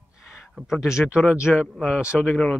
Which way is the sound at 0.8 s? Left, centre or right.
Centre.